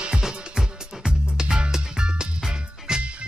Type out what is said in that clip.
(no speech)